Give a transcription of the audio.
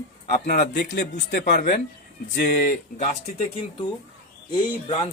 আপনারা দেখলে বুঝতে পারবেন যে গাছটিতে কিন্তু এই ব্রাঞ্চ।